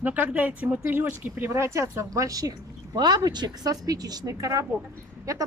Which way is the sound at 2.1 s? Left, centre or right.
Right.